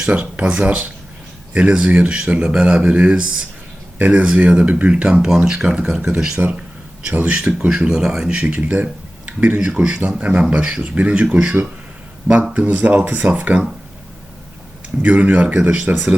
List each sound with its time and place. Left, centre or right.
0.0 s speech: centre
3.9 s speech: right; by 6.4 s centre
7.0 s speech: right
12.5 s speech: right
15.0 s speech: right